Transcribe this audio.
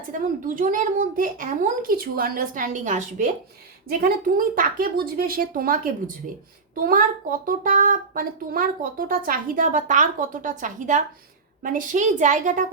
তেমন দুজনের মধ্যে এমন কিছু আন্ডারস্ট্যান্ডিং আসবে যেখানে তুমি তাকে বুঝবে, সে তোমাকে বুঝবে। তোমার কতটা, মানে তোমার কতটা চাহিদা বা তার কতটা চাহিদা, মানে সেই জায়গাটা।